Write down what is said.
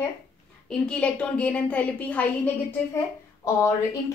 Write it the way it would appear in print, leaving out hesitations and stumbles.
है, इनकी electron gain enthalpy highly negative है और इनकी।